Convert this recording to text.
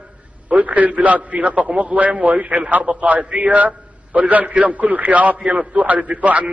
ويدخل البلاد في نفق مظلم ويشعل الحرب الطائفية. ولذلك اليوم كل الخيارات هي مفتوحة للدفاع عن.